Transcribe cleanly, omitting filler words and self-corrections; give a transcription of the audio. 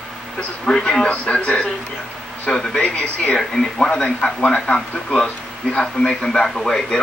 This is my Your kingdom, that's house, this is it. Yeah. So the baby is here, and if one of them want to come too close, you have to make them back away. They